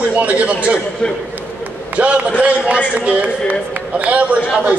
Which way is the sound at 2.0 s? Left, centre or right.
Right.